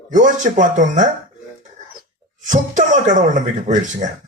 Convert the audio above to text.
யோசிச்சு பார்த்தோம்னா சுத்தமா கடவுள் நம்பிக்கை போயிடுச்சுங்க.